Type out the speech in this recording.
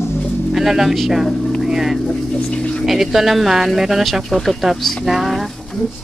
Ano lang siya. Ayan. And ito naman, meron na siyang photo tops na.